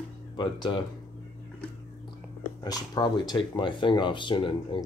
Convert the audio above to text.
But I should probably take my thing off soon and